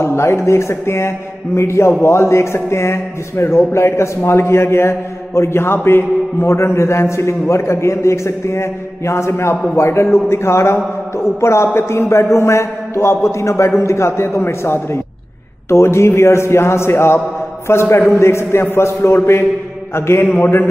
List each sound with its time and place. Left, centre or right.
0.0 s a man's voice: left